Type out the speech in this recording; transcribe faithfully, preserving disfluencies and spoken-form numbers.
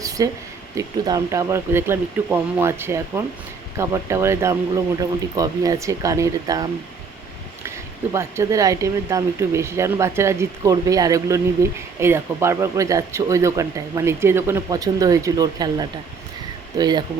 এসছে, তো একটু দামটা আবার দেখলাম একটু কমও আছে এখন। খাবার টাবারের দামগুলো মোটামুটি কমই আছে, কানের দাম। তো বাচ্চাদের আইটেমের দাম একটু বেশি, কারণ বাচ্চারা জিদ করবেই আর এগুলো নিবেই। এই দেখো বারবার করে যাচ্ছে ওই দোকানটায়, মানে যে দোকানে পছন্দ হয়েছিল ওর খেলনাটা। তো এই দেখো।